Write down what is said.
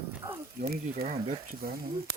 연기가 맵지도 않아.